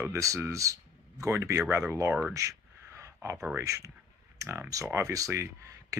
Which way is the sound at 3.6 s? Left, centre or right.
Right.